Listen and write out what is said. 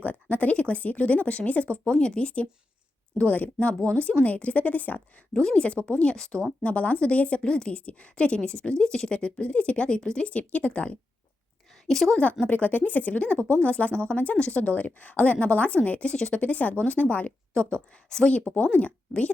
На тарифі Classic людина перший місяць поповнює 200 доларів, на бонусі у неї 350, другий місяць поповнює 100, на баланс додається плюс 200, третій місяць плюс 200, четвертий плюс 200, п'ятий плюс 200 і так далі. І всього за, наприклад, 5 місяців людина поповнила з власного гаманця на 600 доларів, але на балансі у неї 1150 бонусних балів. Тобто свої поповнення вигідно.